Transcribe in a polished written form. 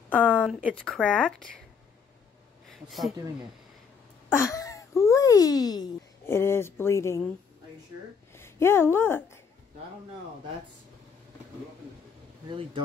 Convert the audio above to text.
It's cracked. Let's stop doing it. Lee! It is bleeding. Are you sure? Yeah, look. I don't know. That's really dark.